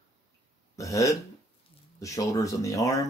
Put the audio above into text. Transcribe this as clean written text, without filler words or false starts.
The head, the shoulders, and the arm.